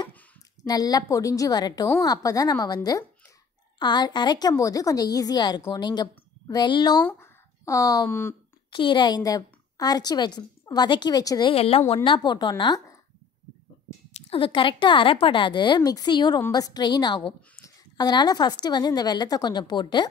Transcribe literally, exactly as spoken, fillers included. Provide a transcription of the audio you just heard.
நல்லா பொடிஞ்சு வரட்டும். அப்போ தான் நம்ம வந்து அரைக்கும் போது கொஞ்சம் ஈஸியாக இருக்கும். நீங்கள் வெல்லம், கீரை இந்த அரைச்சி வச்சு வதக்கி வச்சது எல்லாம் ஒன்றா போட்டோன்னா அது கரெக்டாக அரைப்படாது, மிக்சியும் ரொம்ப ஸ்ட்ரெயின் ஆகும். அதனால் ஃபஸ்ட்டு வந்து இந்த வெல்லத்தை கொஞ்சம் போட்டு.